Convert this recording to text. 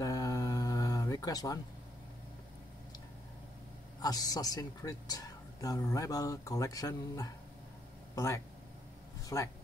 The request one, Assassin's Creed The Rebel Collection Black Flag.